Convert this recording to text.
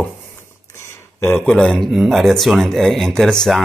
Quella è una reazione è interessante.